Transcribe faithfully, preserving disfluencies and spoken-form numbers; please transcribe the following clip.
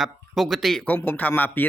ครับปกติของผมทำมาปี